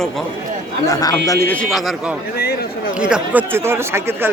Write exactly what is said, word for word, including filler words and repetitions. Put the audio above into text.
কম না, আমদানি বেশি, বাজার কম। কি দাম করছে তোমার সাইকেল?